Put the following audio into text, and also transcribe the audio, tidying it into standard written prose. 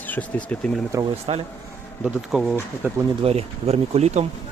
6 з 5 мм сталі. Додатково утеплені двері вермікулітом.